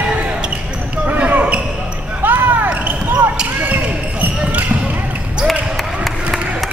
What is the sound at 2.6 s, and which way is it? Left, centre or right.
Basketball bounce, right.